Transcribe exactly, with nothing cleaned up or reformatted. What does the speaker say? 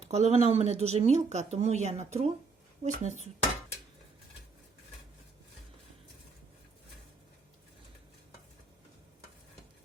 Але вона у мене дуже мілка, тому я натру ось на цю.